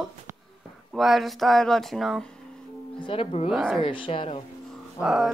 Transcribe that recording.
But I just thought I'd let you know. Is that a bruise or a shadow?